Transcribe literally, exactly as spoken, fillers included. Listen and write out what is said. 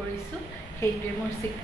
কৰিছোঁ, সেইটোৱে মোৰ।